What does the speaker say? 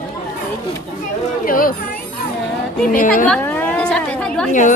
Đi về thay đua, đi sao về thay đua.